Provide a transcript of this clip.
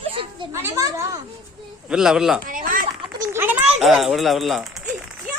விடலாம் விடலாம். விடலாம் விடலாம்.